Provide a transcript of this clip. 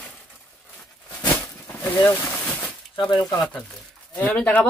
এই যে সব এরকম কালার থাকবে। আমি দেখাবো।